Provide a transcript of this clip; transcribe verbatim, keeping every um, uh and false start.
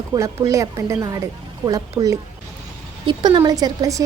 കുളപ്പുള്ളി അപ്പന്റെ നാട്, കുളപ്പുള്ളി. ഇപ്പം നമ്മൾ ചെർപ്പുളശ്ശേരി.